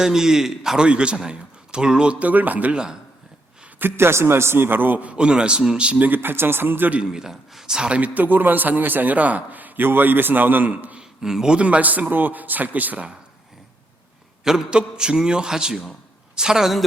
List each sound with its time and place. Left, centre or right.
0.0 s speech: centre
0.8 s a man's voice: right
2.1 s speech: right
3.8 s a man's voice: right
5.1 s a man's voice: right
6.0 s speech: right
7.0 s speech: centre
7.8 s a man's voice: right
8.0 s a man's voice: right
11.2 s speech: centre
11.5 s a man's voice: right
14.4 s a man's voice: centre